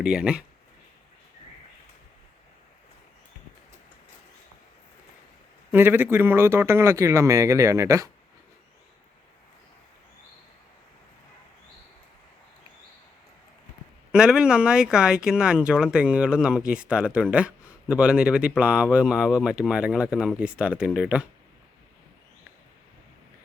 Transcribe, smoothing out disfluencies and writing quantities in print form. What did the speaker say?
കൂടിയാണ്. നിരവധി കുരുമുളക് തോട്ടങ്ങളൊക്കെയുള്ള മേഖലയാണ് കേട്ടോ. നിലവിൽ നന്നായി കായ്ക്കുന്ന 5ഓളം തെങ്ങുകളും നമുക്ക് ഈ സ്ഥലത്തുണ്ട്. ഇതുപോലെ നിരവധി പ്ലാവ്, മാവ്, മറ്റു മരങ്ങളൊക്കെ നമുക്ക് ഈ സ്ഥലത്തുണ്ട് കേട്ടോ.